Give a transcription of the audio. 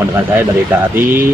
Dengan saya dari tadi.